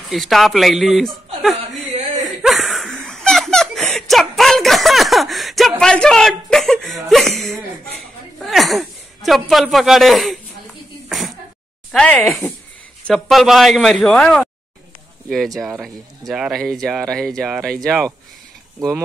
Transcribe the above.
Staff ले ली। चप्पल का चप्पल छोड़, चप्पल पकड़े है, चप्पल बाहर के मरियो है। ये जा रही, जा रही, जा रही, जा रही, जाओ घूमो।